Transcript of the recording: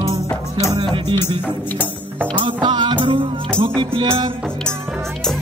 ସେମାନେ ରେଡି ହେବେ। ଆଉ ତା ଆଗରୁ ହକି ପ୍ଲେୟାର।